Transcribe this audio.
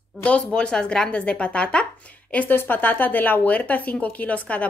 Dos bolsas grandes de patata. Esto es patata de la huerta, 5 kilos cada